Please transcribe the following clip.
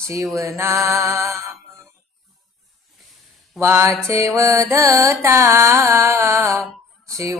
शिवनाम वाचे वदता. शिव.